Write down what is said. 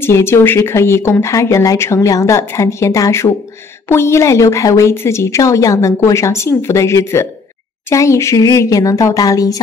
姐就是可以供他人来乘凉的参天大树，不依赖刘恺威，自己照样能过上幸福的日子。假以时日，也能到达理想。